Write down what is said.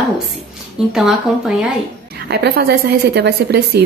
Mousse. Então acompanha aí. Aí pra fazer essa receita vai ser preciso